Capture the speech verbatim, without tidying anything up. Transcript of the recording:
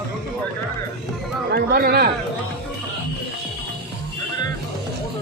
நாங்கள் பாருங்கண்ணா.